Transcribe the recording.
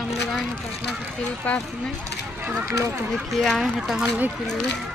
हम लोग आए हैं पटना के फ्री पार्क में और आप लोग देखिए आए हैं टहलने के लिए।